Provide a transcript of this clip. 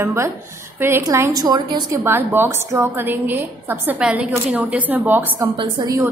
फिर एक लाइन छोड़ के उसके बाद बॉक्स ड्रॉ करेंगे सबसे पहले, क्योंकि नोटिस में बॉक्स कंपलसरी होता।